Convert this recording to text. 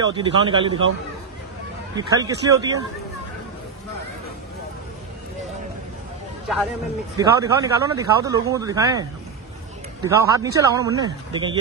होती है? दिखाओ, निकालिए, दिखाओ। ये खल किस लिए होती है? चारे में मिक्स। दिखाओ दिखाओ, निकालो ना, दिखाओ तो लोगों को तो दिखाएं। दिखाओ, हाथ नीचे लाओ ना मुन्ने। देखें ये।